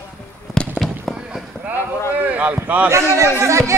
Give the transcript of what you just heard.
Calm, calm.